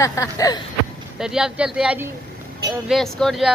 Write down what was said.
तो जी अब चलते हैं जी वेस्टकोट जो है।